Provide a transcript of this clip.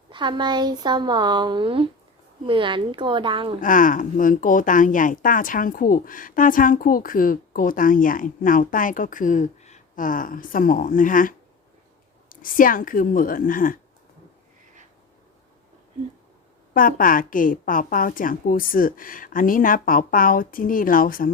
ทำไมสมองเหมือนโกดัง เหมือนโกดังใหญ่大仓库大仓库คือโกดังใหญ่脑袋ก็คือสมองนะคะ像คือเหมือนนะคะ爸爸给宝宝讲故事อันนี้นะ宝宝ที่นี่เราสาม